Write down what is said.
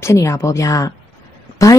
ဖြစ်နေတာပေါ့ဗျ။ ဘာ